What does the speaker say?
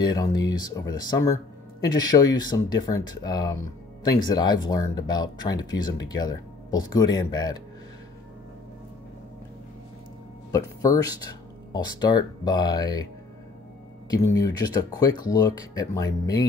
Did on these over the summer and just show you some different things that I've learned about trying to fuse them together, both good and bad. But first, I'll start by giving you just a quick look at my main